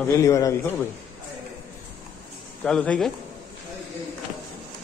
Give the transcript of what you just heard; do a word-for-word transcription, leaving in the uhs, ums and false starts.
પહેલી વાર આવી હો ભાઈ. ચાલુ થઈ ગઈ.